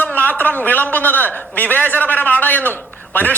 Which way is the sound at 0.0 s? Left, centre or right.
Left.